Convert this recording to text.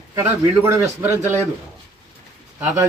ఇక్కడ వీళ్ళు కూడా విస్మరించలేదు. తాత.